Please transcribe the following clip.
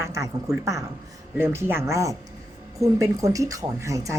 ร่างกายของคุณหรือเปล่า เริ่มที่อย่างแรก คุณเป็นคนที่ถอนหายใจ